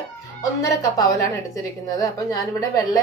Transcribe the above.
1.5 cup അവലാണ് എടുത്തിരിക്കുന്നത്. അപ്പം ഞാനിവിടെ വെള്ള